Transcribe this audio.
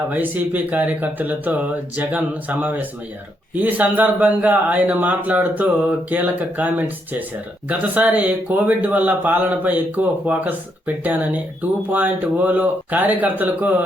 YCP కార్యకర్తలతో జగన్ సమావేశమయ్యారు. ఈ సందర్భంగా ఆయన మాట్లాడుతూ కీలక కామెంట్స్ చేశారు. గతసారి కోవిడ్ వల్ల పాలనపై ఎక్కువ ఫోకస్ పెట్టానని, 2.0లో కార్యకర్తలకు